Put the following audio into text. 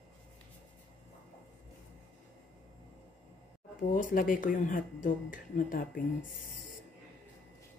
Tapos, lagay ko yung hotdog na toppings.